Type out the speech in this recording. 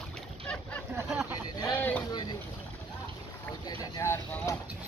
نهار بابا.